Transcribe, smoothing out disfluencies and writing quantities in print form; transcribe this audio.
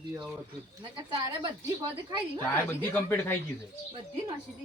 નકર ચારે બધી હોજ ખાઈ દી હો. ચાય બધી કમ્પ્લીટ ખાઈ ગઈ છે. બધી નાસી.